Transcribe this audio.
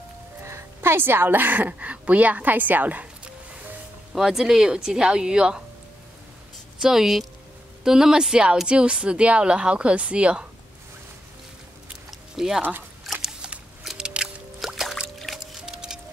太小了，不要，太小了。哇，这里有几条鱼哦，这鱼都那么小就死掉了，好可惜哦。不要啊。